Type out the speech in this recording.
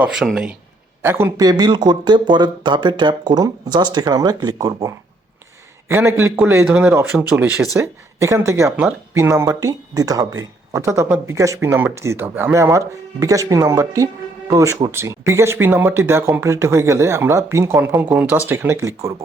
Option নেই। এখন pay বিল করতে পরের ধাপে ট্যাপ করুন, জাস্ট এখানে আমরা ক্লিক করব। এখানে ক্লিক করলে এই ধরনের অপশন চলে এসেছে। এখান থেকে আপনার পিন নাম্বারটি দিতে হবে, অর্থাৎ আপনার বিকাশ পিন নাম্বারটি দিতে হবে। আমি আমার বিকাশ পিন নাম্বারটি প্রবেশ করছি। বিকাশ পিন নাম্বারটি দেওয়া কমপ্লিট হয়ে গেলে আমরা পিন কনফার্ম করুন, জাস্ট এখানে ক্লিক করব।